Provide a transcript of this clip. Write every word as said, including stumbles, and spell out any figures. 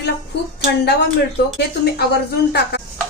खूप थंडावा मिळतो, हे तुम्ही आवर्जून टाका.